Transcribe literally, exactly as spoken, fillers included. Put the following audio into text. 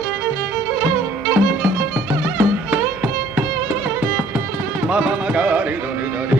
Ma ma ma ga ri do ni do.